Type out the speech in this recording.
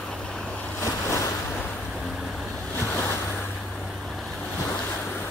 (no speech)